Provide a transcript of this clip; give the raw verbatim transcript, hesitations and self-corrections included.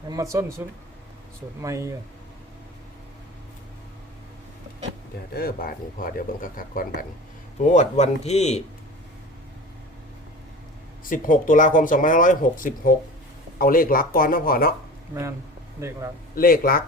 ยังมาส้นสุด สูตรใหม่อยู่ เดี๋ยวเด้อบาทนี้พอเดี๋ยวเบิ่งคักๆก่อนบาทนี้งวดวันที่ สิบหก ตุลาคม สองพันห้าร้อยหกสิบหก เอาเลขลักก่อนเนาะพ่อเนาะ แม่นเลขหลัก เลขลัก